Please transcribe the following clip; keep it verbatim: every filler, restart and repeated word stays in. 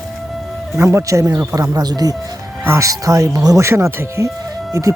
Member চেয়ারম্যানের উপর আমরা যদি আস্থায় বসে না থাকি, ইতি।